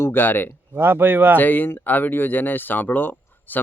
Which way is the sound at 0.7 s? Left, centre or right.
Right.